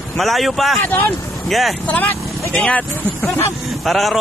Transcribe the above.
Malayo pa. Doon. Yeah. Salamat. Ingat. Para.